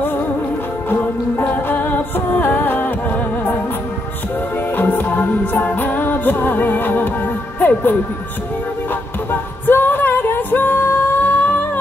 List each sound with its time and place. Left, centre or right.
0.8 s music: left
4.7 s music: left
7.6 s speech: left
9.3 s singing: left